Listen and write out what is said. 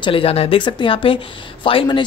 चले जाना है। देख सकते हैं यहाँ पे फाइल मैनेजर।